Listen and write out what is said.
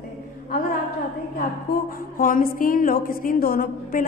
अगर आप चाहते हैं कि आपको home screen, lock screen दोनों पे।